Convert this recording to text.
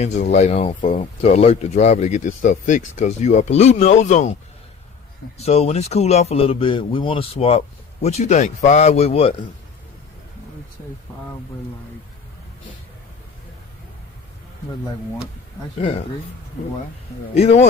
Engine light on for to alert the driver to get this stuff fixed, because you are polluting the ozone. So when it's cooled off a little bit, we want to swap. What you think? 5 with what? I would say 5 with like 1. Actually, yeah. 3. What? Yeah. Either one.